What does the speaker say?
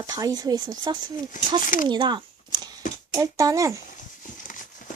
다이소에서 샀습니다. 일단은.